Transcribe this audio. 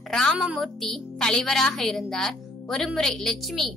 ராமமூர்த்தி தலைவராக இருந்தார். ஒருமுறை லட்சுமி